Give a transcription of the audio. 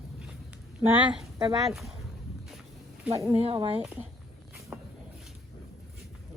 มาไปบ้าน หมักเนื้อเอาไว้